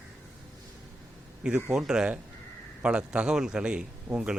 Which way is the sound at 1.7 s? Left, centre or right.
Centre.